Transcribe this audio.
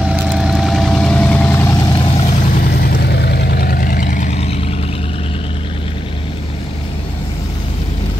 (no speech)